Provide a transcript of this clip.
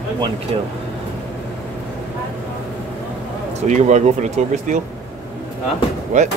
One kill. So you gonna go for the Turbo Steel? Huh? What?